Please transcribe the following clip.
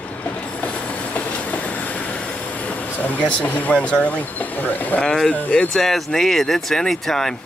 So I'm guessing he runs early? It's as needed. It's any time.